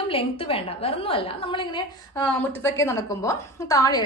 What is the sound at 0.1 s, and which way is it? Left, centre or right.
A woman's voice, centre.